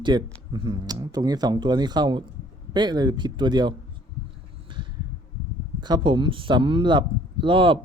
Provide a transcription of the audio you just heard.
7ตรงนี้ 2 ตัวนี้เข้าเป๊ะเลยผิดตัวเดียว ครับผมสำหรับรอบ